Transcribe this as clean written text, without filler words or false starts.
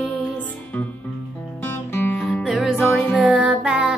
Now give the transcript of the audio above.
There is only love that.